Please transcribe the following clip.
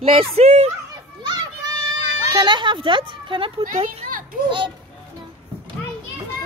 Let's see. Can I have that? Can I put that?